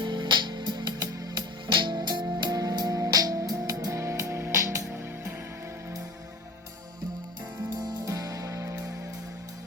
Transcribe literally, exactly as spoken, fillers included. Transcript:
(no speech)